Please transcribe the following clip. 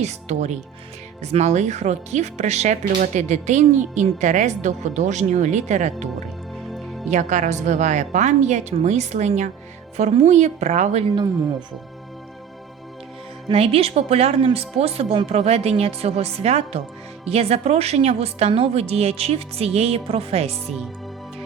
Історій. З малих років прищеплювати дитині інтерес до художньої літератури, яка розвиває пам'ять, мислення, формує правильну мову. Найбільш популярним способом проведення цього свята є запрошення в установи діячів цієї професії.